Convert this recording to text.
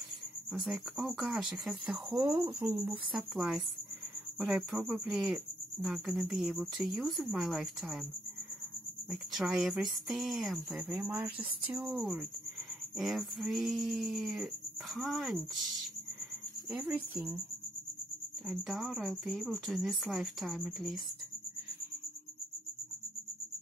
I was like, oh gosh, I have the whole room of supplies, but I probably not gonna be able to use in my lifetime. Like try every stamp, every Martha Stewart, every punch, everything. I doubt I'll be able to in this lifetime at least.